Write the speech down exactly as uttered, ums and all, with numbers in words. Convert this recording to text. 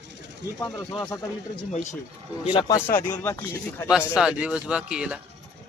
ही पंधरा सोळा सतरा लिटरची म्हैस आहे. हिला पाच सहा दिवस बाकी आहे, ही बी खाली पाच सहा दिवस बाकी याला.